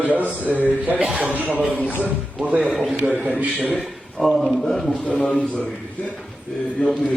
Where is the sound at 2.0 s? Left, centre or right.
Right.